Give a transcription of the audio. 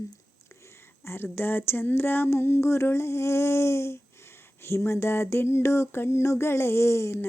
ಅರ್ಧ ಚಂದ್ರ ಮುಂಗುರುಳೇ, ಹಿಮದ ದಿಂಡು ಕಣ್ಣುಗಳೇ.